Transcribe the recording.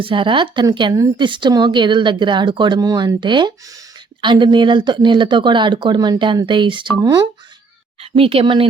చూసారా తనకి ఎంత ఇష్టమో గేదెల దగ్గర ఆడుకోవడము అంటే, అండ్ నీళ్ళతో కూడా ఆడుకోవడం అంటే అంతే ఇష్టము. మీకేమన్నా.